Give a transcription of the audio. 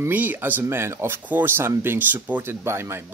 Me as a man, of course, I'm being supported by my